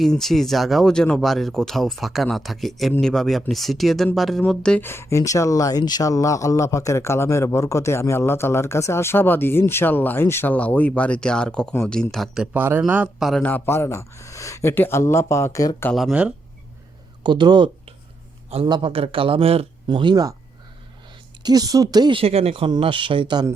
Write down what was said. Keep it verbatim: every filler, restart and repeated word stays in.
ইঞ্চি জায়গাও যেন বাড়ির কোথাও ফাঁকা না থাকে, এমনিভাবে আপনি ছিটিয়ে দেন বাড়ির মধ্যে। ইনশাল্লাহ ইনশাল্লাহ আল্লাহ পাকের কালামের বরকতে আমি আল্লাহ তালার কাছে আশাবাদী, ইনশাল্লাহ ইনশাল্লাহ ওই বাড়িতে আর কখনো জিন থাকতে পারে না, পারে না, পারে না। এটি আল্লাহ পাকের কালামের কুদরত, আল্লাহ পাকের কালামের মহিমা। কিছুতেই সেখানে খন্নাস শয়তান।